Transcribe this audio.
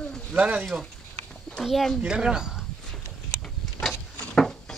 Lana, digo. Bien rojo.